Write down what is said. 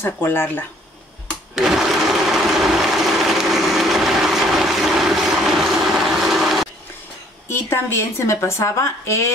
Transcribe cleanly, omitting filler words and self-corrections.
A colarla. Y también se me pasaba